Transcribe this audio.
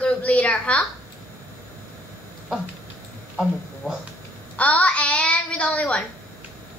Group leader, huh? I'm the Oh, and we're the only one.